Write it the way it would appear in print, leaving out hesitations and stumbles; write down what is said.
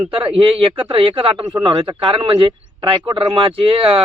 नंतर हे एकत्र एकच आटम सोडणार. याचं कारण म्हणजे ट्रायकोडर्माचे.